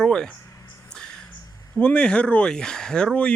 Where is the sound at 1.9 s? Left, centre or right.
Centre.